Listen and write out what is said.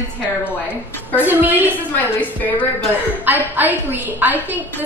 Terrible way. Personally, this is my least favorite, but I agree. I think the